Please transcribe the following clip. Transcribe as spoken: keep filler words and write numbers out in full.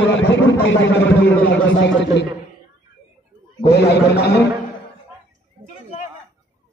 भरपूर फायदा गोल करना है।